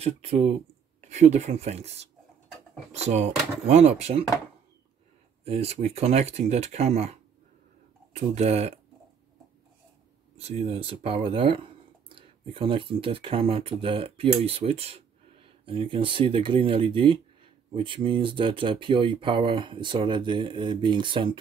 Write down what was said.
To a few different things. So one option is we connecting that camera to the, see there's a power there, we're connecting that camera to the PoE switch, and you can see the green LED, which means that PoE power is already being sent.